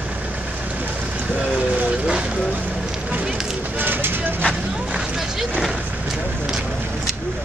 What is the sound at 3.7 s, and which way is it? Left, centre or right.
Vehicle, right.